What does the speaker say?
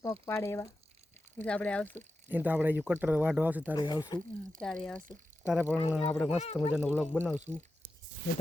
પગ પાડે એવા, પછી આપણે આવશું. એ તો આપણે હજુ કટર વાઢો આવશે તારે આવશું. હા, ત્યારે આવશું. તારે પણ આપણે મસ્ત મજાનો વ્લોગ બનાવશું.